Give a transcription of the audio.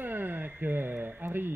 5, Harry.